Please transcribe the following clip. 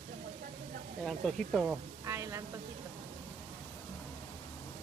El antojito. Ah, el antojito.